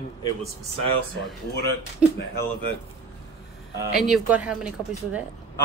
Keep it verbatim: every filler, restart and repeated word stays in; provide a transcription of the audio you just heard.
It was for sale, so I bought it. For the hell of it. Um, And you've got how many copies of that?